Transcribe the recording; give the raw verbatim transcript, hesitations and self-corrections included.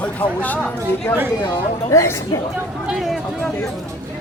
다 오시면 얘기할게요.